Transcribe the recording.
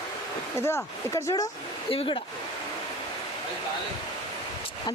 ఇదో ఇక్కడ చూడు, ఇవి కూడా.